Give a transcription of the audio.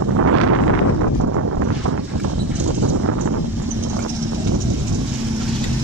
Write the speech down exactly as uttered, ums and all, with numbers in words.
(no speech)